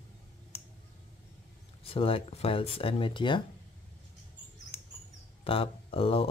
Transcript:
Select Files and Media. Tap Allow.